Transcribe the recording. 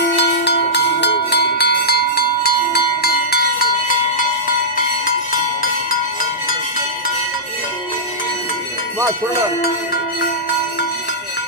அம்மா சொல்லுங்க.